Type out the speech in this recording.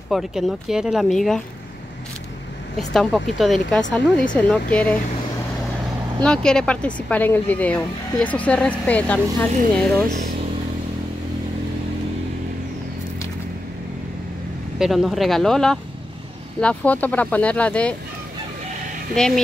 Porque no quiere la amiga. Está un poquito delicada de salud, dice, no quiere participar en el video. Y eso se respeta, mis jardineros. Pero nos regaló la foto para ponerla de mi.